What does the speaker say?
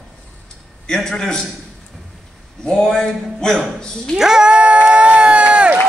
Introducing Lloyd Wills. Yay!